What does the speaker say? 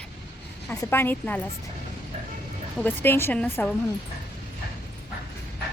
असं पाणी इथनं आलं असतं, उगाच टेन्शन नसावं म्हणून.